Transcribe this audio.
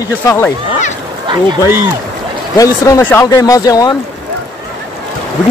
یہِ چھِ سہلٕے۔ او بھائی، کۄلہِ سرٛانَس چھُ الگٕے مَزٕ یِوان۔